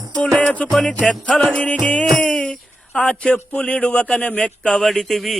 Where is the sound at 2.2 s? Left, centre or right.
Centre.